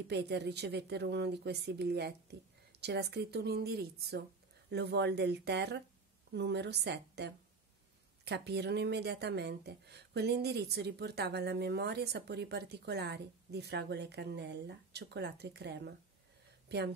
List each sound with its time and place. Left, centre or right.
0.1 s speech: right